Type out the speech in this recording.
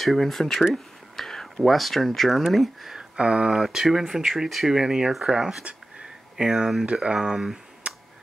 2 infantry. Western Germany, 2 infantry, 2 anti-aircraft, and